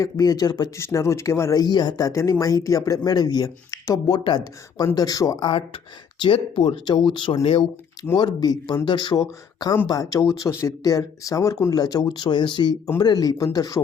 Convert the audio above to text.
1/2025ના રોજ કેવા રહ્યા હતા તેની માહિતી આપણે મેળવીએ તો બોટાદ 1508, જેતપુર 1490, મોરબી 1500, ખાંભા 1470, સાવરકુંડલા 1480, અમરેલી 1500.